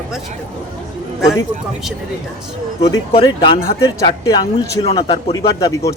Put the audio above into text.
সেটা করবো। ব্যারাকপুর কমিশনের এটা আছে। প্রদীপ করে ডান হাতের 4টে আঙুল ছিল না, তার পরিবার দাবি করছে।